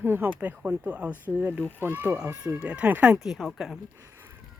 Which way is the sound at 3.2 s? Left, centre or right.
Centre.